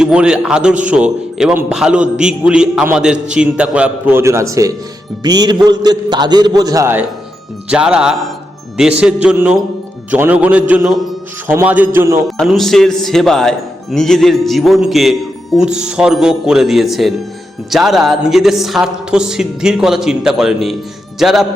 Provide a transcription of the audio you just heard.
জীবনের আদর্শ এবং ভালো দিকগুলি আমাদের চিন্তা করার প্রয়োজন আছে। বীর বলতে তাদের বোঝায় যারা দেশের জন্য, জনগণের জন্য, সমাজের জন্য, মানুষের সেবায় নিজেদের জীবনকে উৎসর্গ করে দিয়েছেন, যারা নিজেদের স্বার্থ সিদ্ধির কথা চিন্তা করেনি, যারা।